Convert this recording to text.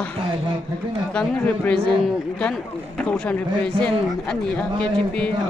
Kan represent kan kohhran represent a ni a KTP.